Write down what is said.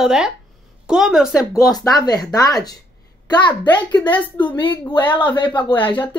Né? Como eu sempre gosto da verdade, cadê que nesse domingo ela veio pra Goiás? Já tem